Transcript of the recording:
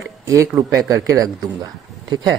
1 रुपये करके रख दूंगा, ठीक है।